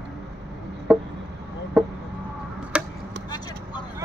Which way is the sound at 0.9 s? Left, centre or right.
Centre.